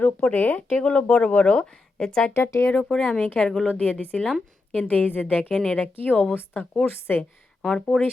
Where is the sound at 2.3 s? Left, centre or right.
Left.